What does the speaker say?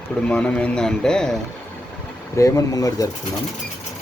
ఇప్పుడు మనం ఏంటంటే రేమన్ ముంగట జరుపుతున్నాం.